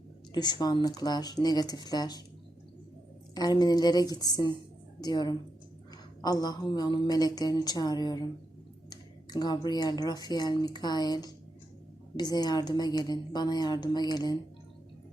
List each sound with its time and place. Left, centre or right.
0.3 s speech: centre
3.3 s a woman's voice: centre